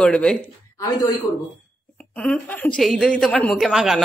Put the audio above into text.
করবে? আমি দই করবো। সেই দই তোমার মুখে মাখানো।